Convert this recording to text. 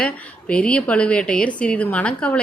பெரிய பழுவேட்டரையர் சிறிது மனக்கவலை.